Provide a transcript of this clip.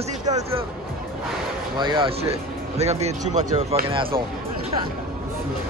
See, let's go, let's go. I'm like, oh shit. I think I'm being too much of a fucking asshole.